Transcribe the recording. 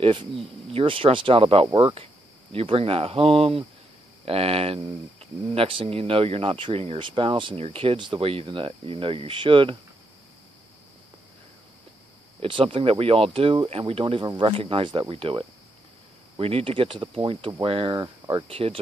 If you're stressed out about work, you bring that home, and next thing you know, you're not treating your spouse and your kids the way you know you should. It's something that we all do, and we don't even recognize that we do it. We need to get to the point to where our kids